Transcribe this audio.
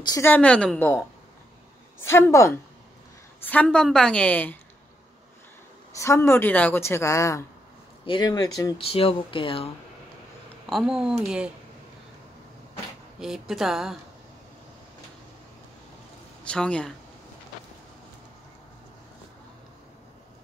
치자면은 뭐 3번 방에 선물이라고 제가 이름을 좀 지어볼게요. 어머, 얘 이쁘다. 정야.